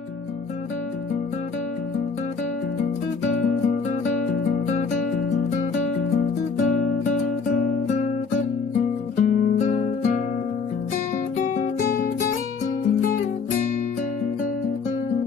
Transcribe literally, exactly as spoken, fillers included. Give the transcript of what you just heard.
(no speech)